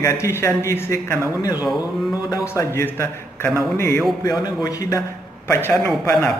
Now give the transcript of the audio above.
Ngatiishandise. Kana une zvaunoda kusuggesta, kana une help yaunenge uchida pachannel panapa.